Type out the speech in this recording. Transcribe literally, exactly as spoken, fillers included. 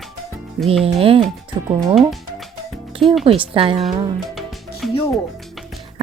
위에 두고 키우고 있어요. 귀여워.